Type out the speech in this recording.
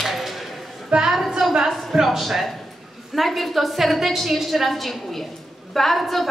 Bardzo Was proszę, najpierw to serdecznie jeszcze raz dziękuję. Bardzo